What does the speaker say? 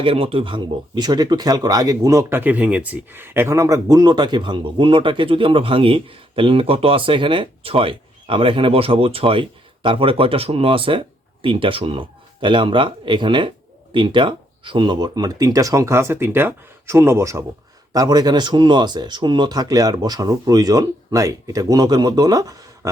আগের মতোই ভাঙবো। বিষয়টা একটু খেয়াল করো, আগে গুণকটাকে ভেঙেছি, এখন আমরা গুণ্যটাকে ভাঙবো। গুণ্যটাকে যদি আমরা ভাঙি তাহলে কত আছে এখানে? 6। আমরা এখানে বসাবো 6। তারপরে কয়টা শূন্য আছে? তিনটা শূন্য। তাহলে আমরা এখানে তিনটা শূন্য, মানে তিনটা সংখ্যা আছে, তিনটা শূন্য বসাবো। তারপরে এখানে শূন্য আছে, শূন্য থাকলে আর বসানোর প্রয়োজন নাই, এটা গুণকের মধ্যেও না।